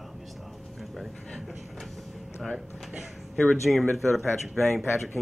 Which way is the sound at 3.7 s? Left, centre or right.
Centre.